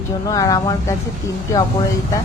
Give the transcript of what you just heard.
জন্য। আর আমার কাছে 3টে অপরাজিতা।